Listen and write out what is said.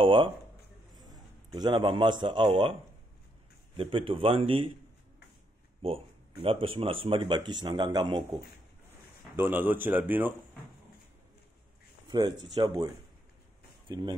Awa toza na bamasta awa lepe tovandi. Bon, nga mpe soma nasomaki bakisi na nga moko, donc nazotiela bino. Frère, tia boye, filme.